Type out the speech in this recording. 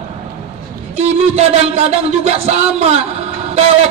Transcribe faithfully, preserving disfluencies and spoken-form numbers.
Ini kadang-kadang juga sama. Kalau